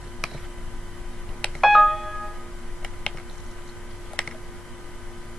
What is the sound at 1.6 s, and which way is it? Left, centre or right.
Doorbell, centre.